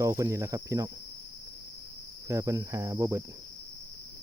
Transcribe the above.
ก่าเพิ่นนี่แหละครับพี่น้อง เพื่อเพิ่นหาบ่เบิด